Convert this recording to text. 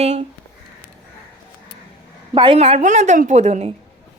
বাড়ি মারবো না তো আমি পোদনে।